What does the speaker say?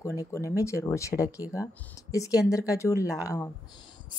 कोने कोने में ज़रूर छिड़किएगा। इसके अंदर का जो